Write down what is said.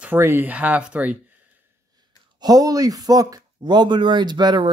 3, 3:30. Holy fuck, Roman Reigns better